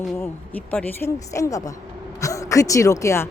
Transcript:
이빨이 센가 봐. 그치, 로키야.